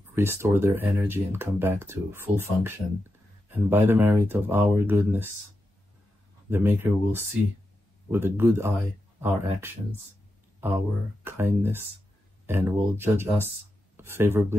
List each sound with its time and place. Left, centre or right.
0.1 s speech: centre
6.5 s speech: centre
11.2 s speech: centre